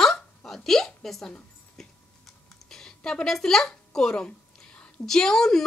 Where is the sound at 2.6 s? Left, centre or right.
Centre.